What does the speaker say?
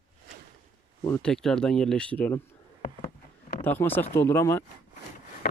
Bunu tekrardan yerleştiriyorum. Takmasak da olur ama.